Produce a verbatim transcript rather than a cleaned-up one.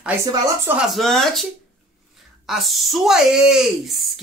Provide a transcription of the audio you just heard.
Aí você vai lá pro seu rasante, a sua ex, que